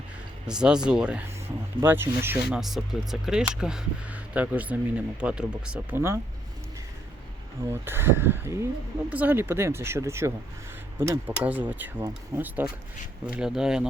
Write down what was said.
Зазори. От, бачимо, що у нас сопиться кришка. Також замінимо патрубок сапуна. От. І, ну, взагалі подивимося, що до чого. Будемо показувати вам. Ось так виглядає.